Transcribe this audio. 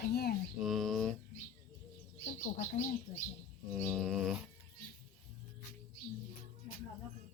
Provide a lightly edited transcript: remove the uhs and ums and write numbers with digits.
ขะแยง อืม เพิ่นปลูกผักขะแยงเกิดเลย อืม รอบๆเราก็